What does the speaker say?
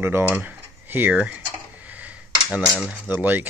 It on here, and then the light.